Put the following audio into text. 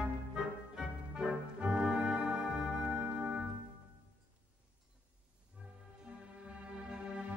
(no speech)